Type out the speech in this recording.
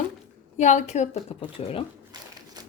Yağlı kağıtla kapatıyorum.